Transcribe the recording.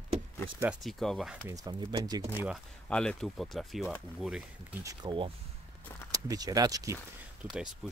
Jest plastikowa, więc wam nie będzie gniła, ale tu potrafiła u góry gnić koło wycieraczki. Tutaj spójrzcie.